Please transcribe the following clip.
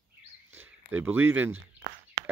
They believe in